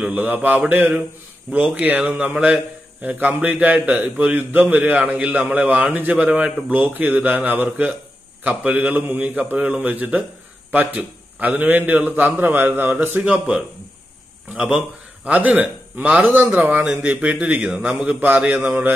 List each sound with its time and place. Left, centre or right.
0.1 s a man's voice: right
13.2 s a man's voice: centre
16.7 s speech: centre
17.0 s a man's voice: right